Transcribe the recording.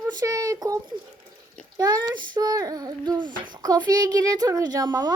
Bu şey yani şu dur kafaya geri takacağım ama.